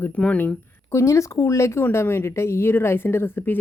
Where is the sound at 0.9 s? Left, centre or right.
Left.